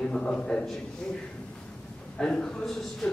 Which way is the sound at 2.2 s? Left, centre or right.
Centre.